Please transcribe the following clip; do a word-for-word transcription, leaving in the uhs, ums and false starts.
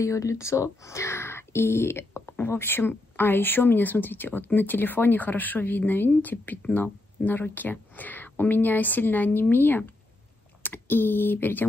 Ее лицо. И, в общем, а еще у меня, смотрите, вот на телефоне хорошо видно, видите, пятно на руке. У меня сильная анемия. И перед тем,